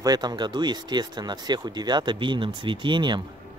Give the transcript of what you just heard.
В этом году, естественно, всех удивят обильным цветением.